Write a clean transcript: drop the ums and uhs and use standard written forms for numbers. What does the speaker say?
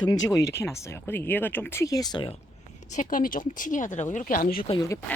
등지고 이렇게 해놨어요. 근데 얘가 좀 특이했어요. 색감이 조금 특이하더라고요. 이렇게 아누슈카 이렇게.